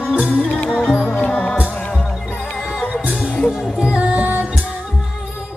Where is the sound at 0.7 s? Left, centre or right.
Centre.